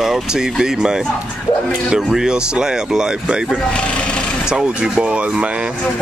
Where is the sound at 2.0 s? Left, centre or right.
Centre.